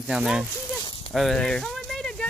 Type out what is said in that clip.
Down there. Over there. Come with me to go.